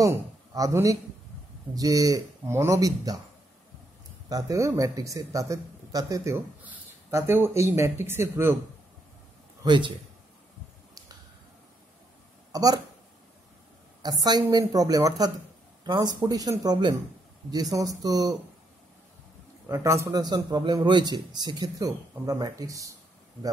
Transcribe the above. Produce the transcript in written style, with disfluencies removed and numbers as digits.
এবং আধুনিক যে মনোবিদ্যা, তাতেও ম্যাট্রিক্সের তাতেও এই ম্যাট্রিক্সের প্রয়োগ হয়েছে। আবার অ্যাসাইনমেন্ট প্রবলেম অর্থাৎ ট্রান্সপোর্টেশন প্রবলেম, যে সমস্ত ট্রান্সপোর্টেশন প্রবলেম রয়েছে সেক্ষেত্রেও আমরা ম্যাট্রিক্স।